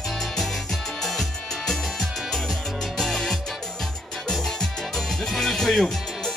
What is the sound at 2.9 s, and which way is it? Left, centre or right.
Music, centre.